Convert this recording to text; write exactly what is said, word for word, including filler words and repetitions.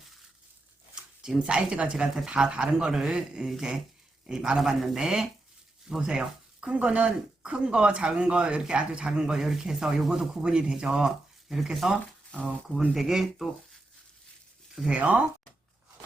지금 사이즈가 제가 다 다른 거를 이제 말아봤는데 보세요. 큰 거는 큰 거, 작은 거, 이렇게 아주 작은 거 이렇게 해서 요거도 구분이 되죠. 이렇게 해서 어, 구분되게 또 두세요.